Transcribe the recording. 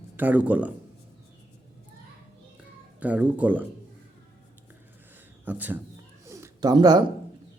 কারুকলা, কারুকলা। আচ্ছা, তো আমরা